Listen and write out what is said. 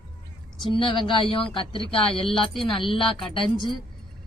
சின்ன வெங்காயம், கத்திரிக்காய் எல்லாத்தையும் நல்லா கடைஞ்சு.